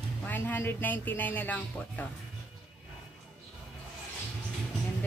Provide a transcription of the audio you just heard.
199 na lang po to. Ganda.